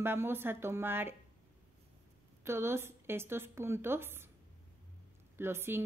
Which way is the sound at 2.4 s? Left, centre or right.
Centre.